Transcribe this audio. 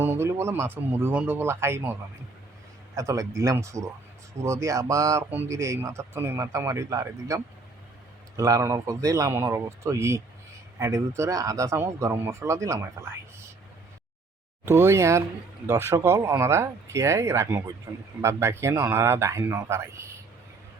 ন দিলে বলে মাছর মুড়িঘণ্ট বলে হাই মজা নাই। এতল্লাই দিলাম সুরো। সুরো দি আবার খুন্তিরে এই মাথাত্তুন এই মাথা মারি লারি দিলাম। লারনর ফর যে লামনর অবস্থা অইয়ে, এর ভিতরে আধা চামচ গরম মশলা দি লামাই ফেলাই। তই আঁর দর্শক অল, অনরা কিয়াই রাগ ন গইজ্জন, বাদ বাকিয়ান অনরা দাহাইন ন ফারাই।